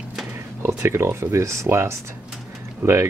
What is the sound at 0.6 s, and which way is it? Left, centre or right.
Speech, right.